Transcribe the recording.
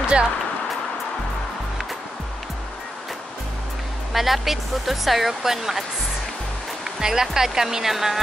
Malapit po to sa Ropponmatsu. Naglakad kami ng mga